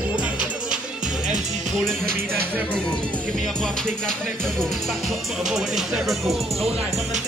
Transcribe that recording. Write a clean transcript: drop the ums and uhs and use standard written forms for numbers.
MC calling to me, that's terrible. Give me a buff thing that's flexible. Back top, gotta go and hysterical. No lies, I'm the